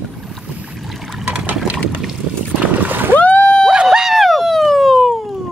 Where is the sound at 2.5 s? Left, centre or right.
Right.